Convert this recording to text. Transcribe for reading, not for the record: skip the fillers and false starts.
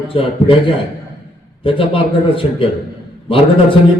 पिढ्या ज्या आहेत त्याचं मार्गदर्शन केलं. मार्गदर्शन हे.